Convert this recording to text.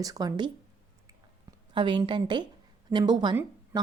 తెలుసుకోండి. అవేంటంటే, నెంబర్ 1.